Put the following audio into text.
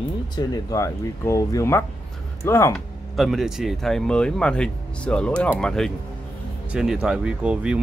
Trên điện thoại Wiko ViewMax. Lỗi hỏng cần một địa chỉ thay mới màn hình, sửa lỗi hỏng màn hình trên điện thoại Wiko View.